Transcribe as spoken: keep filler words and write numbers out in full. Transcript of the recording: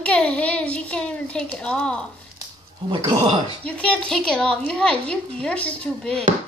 Look at his. You can't even take it off. Oh my gosh. You can't take it off. You had you yours is too big.